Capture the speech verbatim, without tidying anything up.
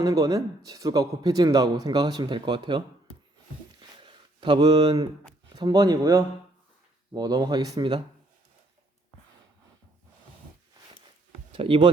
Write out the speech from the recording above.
거는 지수가 곱해진다고 생각하시면 될 것 같아요. 답은 삼 번이고요. 뭐 넘어가겠습니다. 자, 이 번.